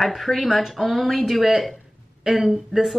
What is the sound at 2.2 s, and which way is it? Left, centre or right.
Speech, centre.